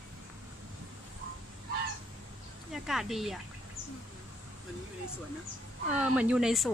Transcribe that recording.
บรรยากาศดีอ่ะ เหมือนอยู่ในสวนนะ เออเหมือนอยู่ในสวน